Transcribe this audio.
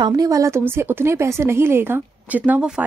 सामने वाला तुमसे उतने पैसे नहीं लेगा जितना वो।